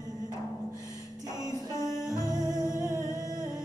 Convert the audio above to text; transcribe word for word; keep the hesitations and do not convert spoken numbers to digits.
תפארת.